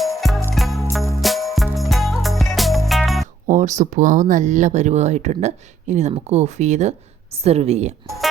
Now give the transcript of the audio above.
Oats ഉപ്പുമാവ് നല്ല പരുവമായിട്ടുണ്ട്. ഇനി നമുക്ക് ഓഫ് ചെയ്ത് സെർവ് ചെയ്യാം.